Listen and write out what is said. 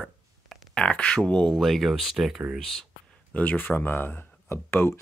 Actual Lego stickers. Those are from a boat.